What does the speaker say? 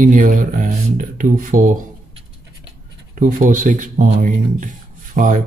Linear and 246.5.